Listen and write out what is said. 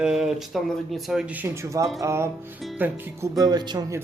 czy tam nawet niecałych 10 W, a taki kubełek ciągnie.